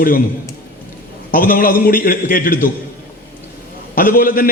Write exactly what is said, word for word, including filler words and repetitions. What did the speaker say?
കൂടി വന്നു. അപ്പോൾ നമ്മൾ അതും കൂടി ഏറ്റെടുത്തു. അതുപോലെ തന്നെ.